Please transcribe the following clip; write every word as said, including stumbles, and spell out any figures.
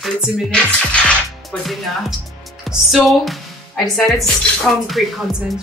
thirty minutes for dinner. So I decided to come create content.